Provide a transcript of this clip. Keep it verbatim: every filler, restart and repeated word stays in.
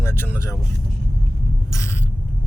কেনার জন্য যাব।